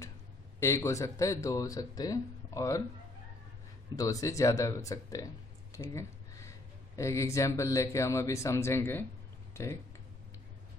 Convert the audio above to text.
एक हो सकता है, दो हो सकते हैं और दो से ज़्यादा हो सकते हैं, ठीक है। एक एग्जाम्पल लेके हम अभी समझेंगे, ठीक।